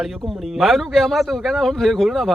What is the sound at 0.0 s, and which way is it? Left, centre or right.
Speech, centre.